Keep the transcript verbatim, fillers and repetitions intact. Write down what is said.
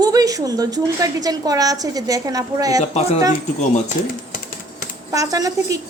খুবই সুন্দর ঝুমকার ডিজাইন করা আছে। যে দেখেন আপুরা, এটা পাঁচ আনা এতটা একটু কম আছে। পাঁচ আনা থেকে।